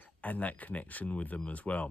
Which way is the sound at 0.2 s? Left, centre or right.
Left.